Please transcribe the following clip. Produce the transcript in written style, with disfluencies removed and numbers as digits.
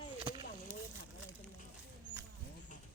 รู้อย่างรู้ผักอะไรเป็นยังไง